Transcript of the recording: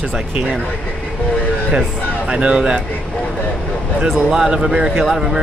As I can, because I know that there's a lot of American